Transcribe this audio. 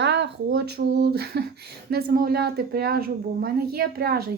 Я хочу не замовляти пряжу, бо в мене є пряжа.